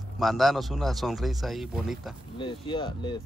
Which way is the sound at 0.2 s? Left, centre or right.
Centre.